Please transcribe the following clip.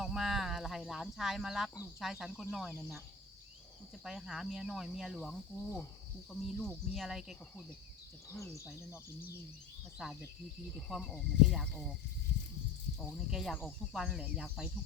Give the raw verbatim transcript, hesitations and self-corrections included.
ออกมาให้หลานชายมารับลูกชายฉันคนน้อยนั่นน่ะ กูจะไปหาเมียน้อยเมียหลวงกู กูก็มีลูกมีอะไรแกก็พูดแบบจะเพ้อไปแล้วเนาะเป็นประสาทแบบทีทีแต่ความออกเนี่ยแกอยากออก ออกเนี่ยแกอยากออกทุกวันแหละอยากไปทุก